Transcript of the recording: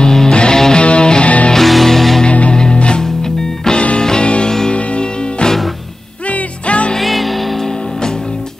Please tell me.